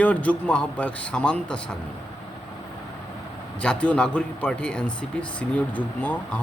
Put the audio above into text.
যুগ্ম আহ্বায়ক সামান্তা শারমিন, জাতীয় নাগরিক পার্টি এনসিপির সিনিয়র যুগ্ম।